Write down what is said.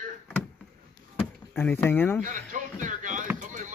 Anything in them?